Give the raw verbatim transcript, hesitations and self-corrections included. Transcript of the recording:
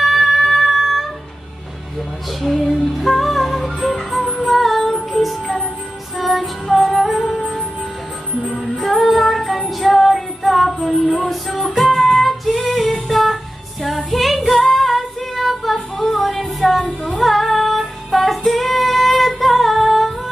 Cinta kita melukiskan sejarah, menggelarkan cerita penuh sukacita, sehingga siapapun insan Tuhan pasti tahu.